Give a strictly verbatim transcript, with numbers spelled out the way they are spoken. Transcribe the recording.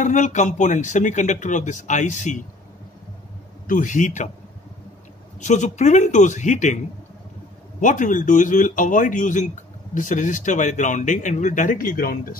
Internal component, semiconductor of this I C to heat up. So to prevent those heating, what we will do is we will avoid using this resistor while grounding, and we will directly ground this.